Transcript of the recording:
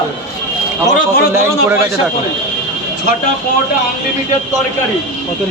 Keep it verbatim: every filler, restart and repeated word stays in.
আবার কত লাইন পড়ে গেছে দেখো। ছটা পরোটা, আনলিমিটেড তরকারি। কত।